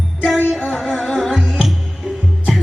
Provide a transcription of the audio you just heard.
ใจเอ่ย